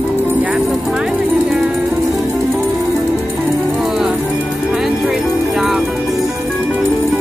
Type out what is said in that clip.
Got the miter, you guys, for $100.